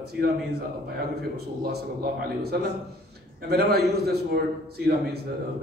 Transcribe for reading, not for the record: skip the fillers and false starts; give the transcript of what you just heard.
Seerah means a biography of Rasulullah sallallahu alaihi wasallam. And whenever I use this word, Seerah means the